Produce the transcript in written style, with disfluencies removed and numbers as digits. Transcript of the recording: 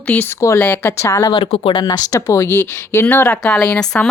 తీసుకోలేక చాలా వరకు కూడా నష్టపోయి ఎన్నో రకాలైన